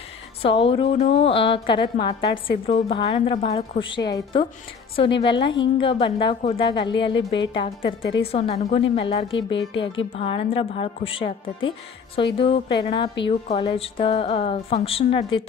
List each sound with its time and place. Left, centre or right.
0.6 s a woman's voice: left
12.4 s a woman's voice: left